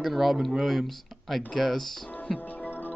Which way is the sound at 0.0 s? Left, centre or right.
Centre.